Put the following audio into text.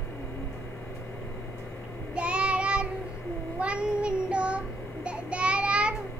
There are one window. There are.